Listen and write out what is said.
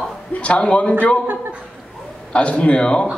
장원교? 아쉽네요.